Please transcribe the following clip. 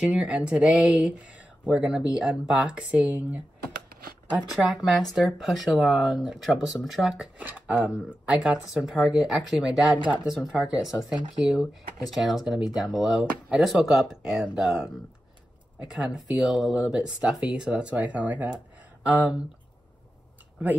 Jr. And today we're gonna be unboxing a Trakmaster push-along troublesome truck. I got this from Target. Actually, my dad got this from Target, so thank you. His channel is gonna be down below. I just woke up and I kind of feel a little bit stuffy, so that's why I sound like that. But